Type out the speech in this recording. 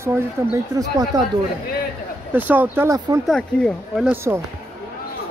E também transportadora. Pessoal, o telefone tá aqui, ó. Olha só.